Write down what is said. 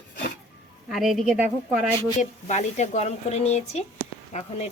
আর এদিকে দেখো কড়াই বসে বালিটা গরম করে নিয়েছি। এখন।